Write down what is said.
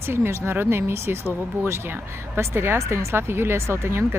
Международной миссии Слово Божье, пастыря Станислав и Юлия Салтаненко.